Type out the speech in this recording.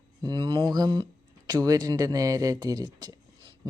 മുഖം ചുവരിന്റെ നേരെ തിരിച്ച്.